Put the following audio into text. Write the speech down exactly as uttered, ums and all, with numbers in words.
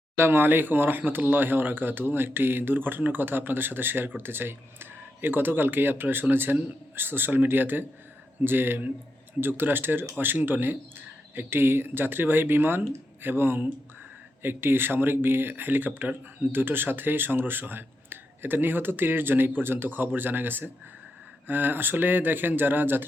আসসালামু আলাইকুম রহমতুল্লাহ বরাকাতু। একটি দুর্ঘটনার কথা আপনাদের সাথে শেয়ার করতে চাই। এই গতকালকেই আপনারা শুনেছেন সোশ্যাল মিডিয়াতে যে যুক্তরাষ্ট্রের ওয়াশিংটনে একটি যাত্রীবাহী বিমান এবং একটি সামরিক হেলিকপ্টার দুটোর সাথেই সংঘর্ষ হয়। এতে নিহত তিরিশ জন এই পর্যন্ত খবর জানা গেছে। আসলে দেখেন, যারা যাত্রী।